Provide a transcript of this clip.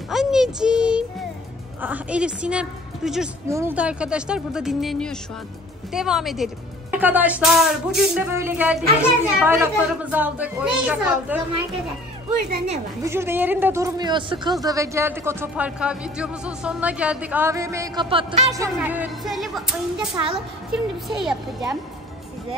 Anneciğim. Ah, Elif Sinem Bücür yoruldu arkadaşlar. Burada dinleniyor şu an. Devam edelim. Arkadaşlar bugün de böyle geldik. Arkadaşlar, bayraklarımızı aldık. Oyuncak aldık. Arkadaşlar burada ne var? Bücür de yerinde durmuyor. Sıkıldı ve geldik otoparka. Videomuzun sonuna geldik. AVM'yi kapattık tüm gün. Şöyle bu oyuncak aldım. Şimdi bir şey yapacağım size.